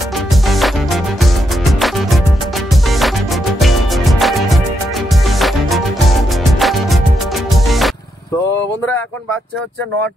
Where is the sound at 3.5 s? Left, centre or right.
Centre.